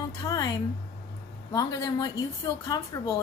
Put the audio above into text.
time, longer than what you feel comfortable.